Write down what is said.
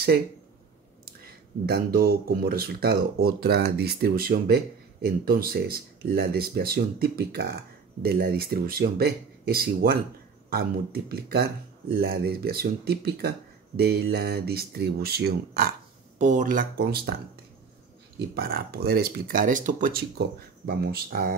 C, dando como resultado otra distribución B, entonces la desviación típica de la distribución B es igual a multiplicar la desviación típica de la distribución A por la constante. Y para poder explicar esto, pues chicos, vamos a